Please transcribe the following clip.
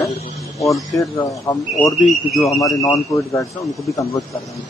और फिर हम और भी जो हमारे non Covid beds हैं उनको भी कन्वर्ट कर रहे हैं।